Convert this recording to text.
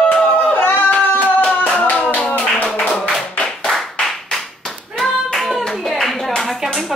Bravo! Bravo! Anche a me.